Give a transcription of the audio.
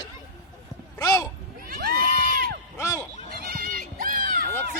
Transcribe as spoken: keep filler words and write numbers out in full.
Браво! Браво! Молодцы!